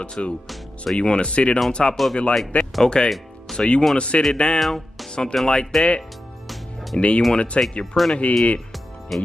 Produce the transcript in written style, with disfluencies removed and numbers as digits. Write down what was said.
Tube. So you want to sit it on top of it like that. Okay, so you want to sit it down, something like that. And then you want to take your printer head and